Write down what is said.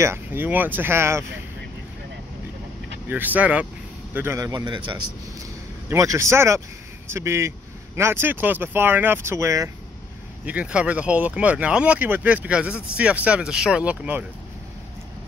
Yeah, you want to have your setup. They're doing their 1 minute test. You want your setup to be not too close, but far enough to where you can cover the whole locomotive. Now, I'm lucky with this because this is CF7 is a short locomotive.